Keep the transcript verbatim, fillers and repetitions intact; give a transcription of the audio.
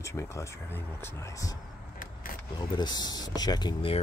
Instrument cluster, everything looks nice. A little bit of checking there.